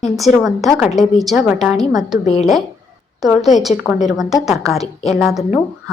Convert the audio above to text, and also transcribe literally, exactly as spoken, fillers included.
ನೆನೆಸಿರುವಂಥ ಕಡಲೆ ಬೀಜ, ಬಟಾಣಿ ಮತ್ತು ಬೇಳೆ, ತೊಳೆದು ಹೆಚ್ಚಿಟ್ಕೊಂಡಿರುವಂಥ ತರಕಾರಿ ಎಲ್ಲದನ್ನು.